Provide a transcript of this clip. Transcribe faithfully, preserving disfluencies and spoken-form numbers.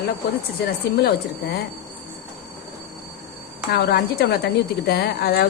நல்லா கொதிச்சிருச்சு. நான் சிம்மில் வச்சுருக்கேன். நான் ஒரு அஞ்சு டம்ளர் தண்ணி ஊற்றிக்கிட்டேன். அதாவது.